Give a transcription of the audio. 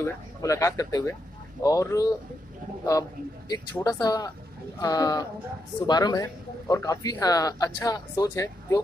मुलाकात करते हुए और एक छोटा सा शुभारंभ है और काफ़ी अच्छा सोच है जो।